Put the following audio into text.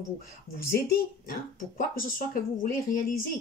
vous aider, hein, pour quoi que ce soit que vous voulez réaliser.